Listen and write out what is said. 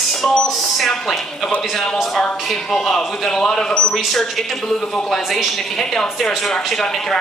Small sampling of what these animals are capable of. We've done a lot of research into beluga vocalization. If you head downstairs, we've actually got an interaction.